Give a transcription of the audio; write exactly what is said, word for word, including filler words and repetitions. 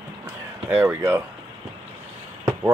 There we go. We're